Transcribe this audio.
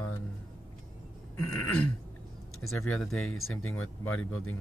It's every other day. Same thing with bodybuilding.